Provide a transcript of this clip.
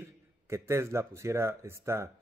Que Tesla pusiera esta